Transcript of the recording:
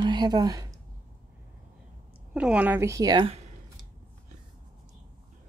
I have a little one over here.